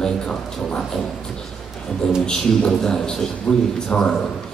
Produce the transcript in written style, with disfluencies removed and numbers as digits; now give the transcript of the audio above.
Makeup till like 8, and then you'd shoot all day, so it's really tiring.